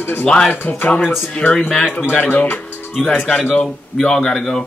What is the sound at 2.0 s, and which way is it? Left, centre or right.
Speech, left.